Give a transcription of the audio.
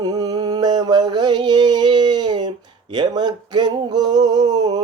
வகையே எமக்கெங்கோ.